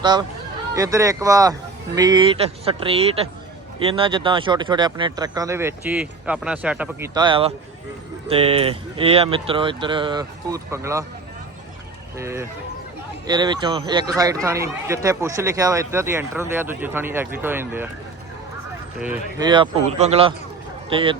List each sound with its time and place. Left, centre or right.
0.0 s speech: centre
12.1 s speech: centre
18.9 s speech: centre